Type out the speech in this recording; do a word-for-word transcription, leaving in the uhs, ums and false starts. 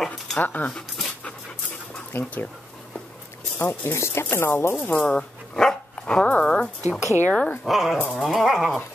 Uh-uh. Thank you. Oh, you're stepping all over her. Do you care?